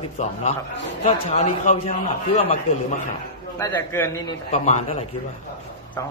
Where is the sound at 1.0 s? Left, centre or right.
Left.